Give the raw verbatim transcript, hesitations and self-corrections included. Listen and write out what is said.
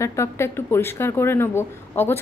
টপটা একটু পরিষ্কার করে নেবো। অগোছালো।